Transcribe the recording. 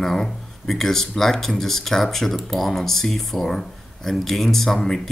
Now, because black can just capture the pawn on c4 and gain some